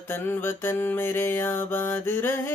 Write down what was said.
वतन वतन मेरे आबाद रहे।